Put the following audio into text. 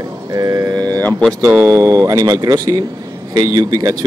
Han puesto Animal Crossing, Hey You Pikachu.